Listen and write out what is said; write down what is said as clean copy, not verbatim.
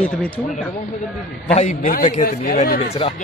खेत बेचोगे क्या? भाई मेरे पे खेत नहीं है, मैं नहीं बेच रहा।